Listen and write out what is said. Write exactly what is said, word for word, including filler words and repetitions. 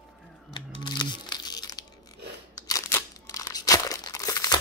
Um,